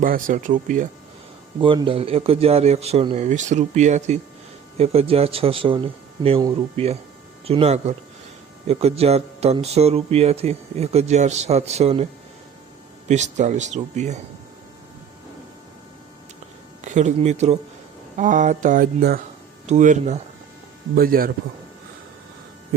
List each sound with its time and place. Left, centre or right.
0.0 s speech: right
1.6 s speech: right
13.1 s speech: right
16.8 s speech: right